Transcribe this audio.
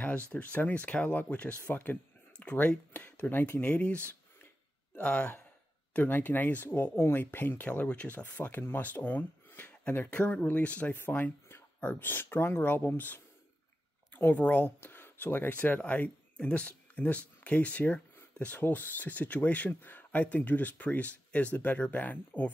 Has their 70s catalog, which is fucking great. Their 1980s, their 1990s, well, only Painkiller, which is a fucking must own. And their current releases, I find, are stronger albums overall. So like I said, in this case here, this whole situation, I think Judas Priest is the better band overall.